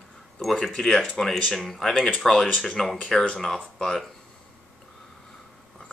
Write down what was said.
The Wikipedia explanation. I think it's probably just because no one cares enough, but.